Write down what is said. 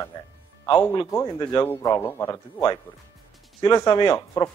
அவங்களுக்கும் இந்த ஜவ்வு ப்ராப்ளம் வர்றதுக்கு வாய்ப்பு இருக்கு. சில சமயம்.